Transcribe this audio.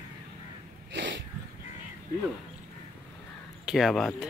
क्या बात है।